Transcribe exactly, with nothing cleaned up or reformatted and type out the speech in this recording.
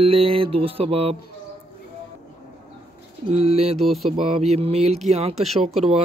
ले दोस्तों बाप, ले दोस्तों बाप, ये मेल की आंख का शौक करवा।